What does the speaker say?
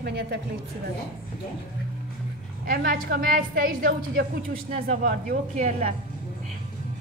Menjetek, légy szíves. Emmácska, mehetsz te is, de úgy, hogy a kutyust ne zavard, jó? Kérlek.